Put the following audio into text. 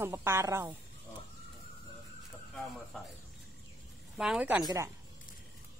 ของประปาเรา กับข้าวมาใส่ วางไว้ก่อนก็ได้